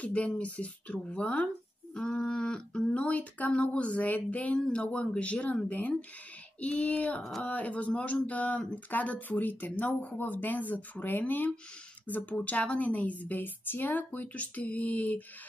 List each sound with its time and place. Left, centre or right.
0.0 s speech: left
2.0 s speech: centre
7.2 s speech: centre
7.4 s speech: left